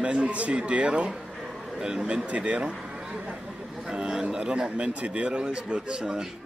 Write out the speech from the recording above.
Mentidero, El Mentidero. And I don't know what Mentidero is, but